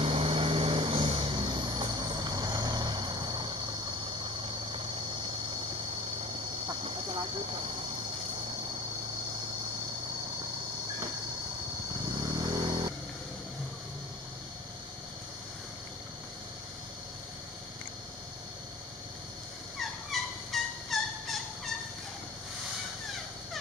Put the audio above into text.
(no speech)